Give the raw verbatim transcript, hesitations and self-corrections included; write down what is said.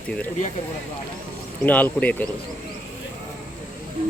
ಇದ್ದೀರ? ಇನ್ನು ಹಾಲು ಕುಡಿಯೋ ಕರು.